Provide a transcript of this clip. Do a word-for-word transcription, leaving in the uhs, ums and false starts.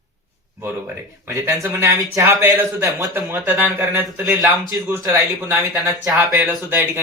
बरोबर आहे. म्हणजे त्यांचं म्हणणं आहे, आम्ही चहा प्यायला सुद्धा, मत मतदान करण्याचं तर लय लांबचीच गोष्ट राहिली, पण आम्ही त्यांना चहा प्यायला सुद्धा या ठिकाणी.